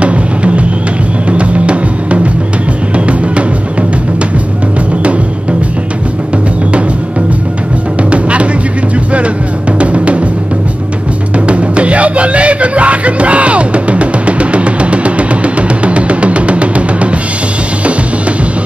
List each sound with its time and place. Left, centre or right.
0.0 s music: right
8.1 s music: right
9.8 s music: right
11.3 s music: right